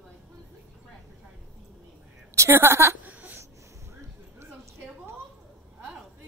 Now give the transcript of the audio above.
Like, what is this crap you're trying to feed me? Some kibble? I don't think.